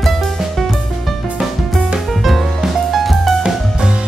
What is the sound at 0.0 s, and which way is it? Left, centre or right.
Music, centre.